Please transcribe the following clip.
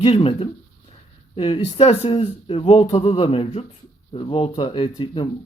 Girmedim. İsterseniz Volta'da da mevcut. Volta ET'nin.